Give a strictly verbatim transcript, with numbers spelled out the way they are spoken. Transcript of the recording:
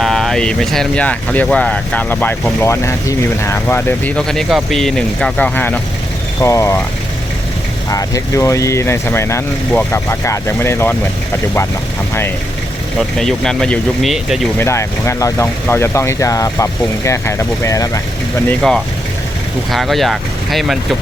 ไอ้ไม่ใช่น้ำยาเขาเรียกว่าการระบายความร้อนนะฮะที่มีปัญหาเพราะว่าเดิมทีรถคันนี้ก็ปี หนึ่งเก้าเก้าห้า เนาะ ก็ อ่าเทคโนโลยีในสมัยนั้นบวกกับอากาศยังไม่ได้ร้อนเหมือนปัจจุบันเนาะทำให้ รถในยุคนั้นมาอยู่ยุคนี้จะอยู่ไม่ได้เพราะงั้นเราต้องเราจะต้องที่จะปรับปรุงแก้ไขระบบแอร์แล้วไปวันนี้ก็ ลูกค้าก็อยากให้มันจบ